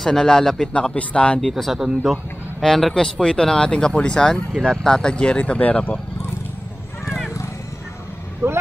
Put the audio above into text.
Sa nalalapit na kapistahan dito sa Tondo. Ayan, request po ito ng ating kapulisan, kila Tata Jerry Tabera po.